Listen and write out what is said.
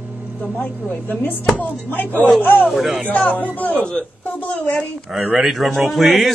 The microwave. The mystical microwave. Oh, we're done. Stop. Who blew? Who blew, Eddie? All right, ready? Drum roll, please.